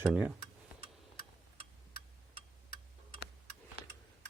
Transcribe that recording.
Sönüyor.